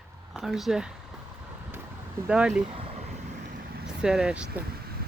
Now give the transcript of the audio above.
А вже далі все решта.